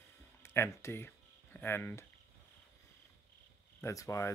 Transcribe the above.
empty, and that's why